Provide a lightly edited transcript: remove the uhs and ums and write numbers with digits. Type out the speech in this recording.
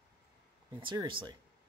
I mean, seriously.